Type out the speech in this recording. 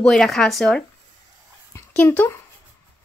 বই রাখা আছে ওর, কিন্তু।